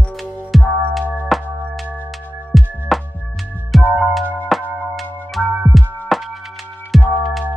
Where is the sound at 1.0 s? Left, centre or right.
Left.